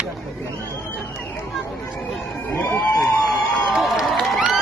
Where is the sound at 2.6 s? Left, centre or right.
Left.